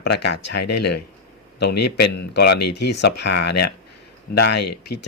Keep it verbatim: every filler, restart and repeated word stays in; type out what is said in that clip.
ประกาศใช้ได้เลย ตรงนี้เป็นกรณีที่สภาเนี่ย ได้พิจ